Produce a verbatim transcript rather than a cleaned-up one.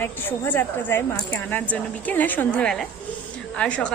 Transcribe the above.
একটা শোভাযাত্রা যায় মাকে আনার জন্য, বিকেল না সন্ধেবেলায়। আর সকাল।